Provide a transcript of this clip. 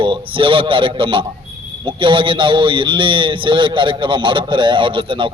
ಸೇವಾ ಕಾರ್ಯಕ್ರಮ ಮುಖ್ಯವಾಗಿ ನಾವು ಎಲ್ಲಿ ಸೇವೆ ಕಾರ್ಯಕ್ರಮ ಮಾಡುತ್ತಾರೆ ಅವ್ರ ಜೊತೆ ನಾವು.